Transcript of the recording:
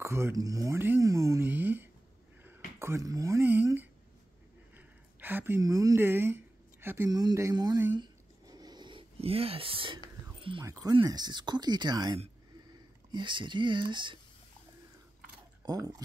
Good morning, Moony. Good morning. Happy Moon Day. Happy Moon Day morning. Yes. Oh my goodness, it's cookie time. Yes, it is. Oh,